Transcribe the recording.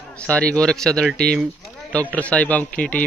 सारी गोरक्षा दल team, doctor साहिबान की टीम।